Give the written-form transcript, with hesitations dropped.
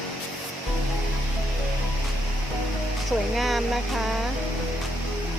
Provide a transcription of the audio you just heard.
สวยงามนะคะ